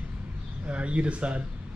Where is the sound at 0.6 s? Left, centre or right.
Right.